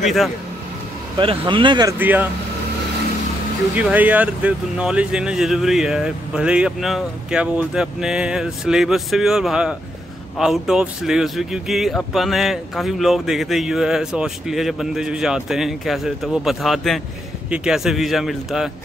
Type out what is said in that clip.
भी था, पर हमने कर दिया क्योंकि भाई यार नॉलेज लेना ज़रूरी है, भले ही अपना क्या बोलते हैं अपने सिलेबस से भी और out of syllabus भी, क्योंकि अपन ने काफ़ी ब्लॉग देखे थे यूएस ऑस्ट्रेलिया जब बंदे जो जाते हैं कैसे, तो वो बताते हैं कि कैसे वीज़ा मिलता है।